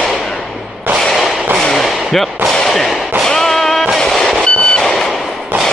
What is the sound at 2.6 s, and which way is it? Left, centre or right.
Whip, centre.